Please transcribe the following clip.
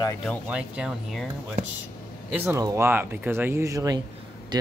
I don't like down here, which isn't a lot because I usually